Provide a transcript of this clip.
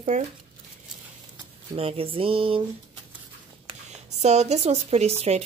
Magazine. So this one's pretty